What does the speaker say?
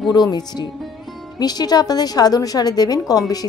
গুঁড়ো মিছরি। মিষ্টিটা আপনাদের স্বাদ অনুসারে দেবেন, কম বেশি।